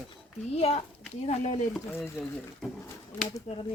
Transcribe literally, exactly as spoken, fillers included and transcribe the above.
തീയാ, തീ നല്ലപോലെ എരിച്ചു. അതിനകത്ത് കിടന്ന്.